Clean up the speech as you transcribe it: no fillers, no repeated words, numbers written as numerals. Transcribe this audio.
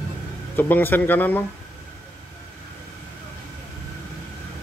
Coba ngesen kanan, Mang.